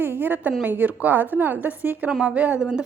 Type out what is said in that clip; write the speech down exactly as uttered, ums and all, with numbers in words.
ஈரத்தன்மை இருக்கும். அதனால தான் சீக்கிரமாகவே அது வந்து.